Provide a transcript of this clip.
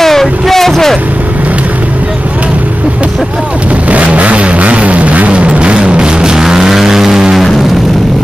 He kills it!